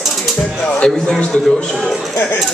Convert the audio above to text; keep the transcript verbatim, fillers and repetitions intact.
Everything's negotiable.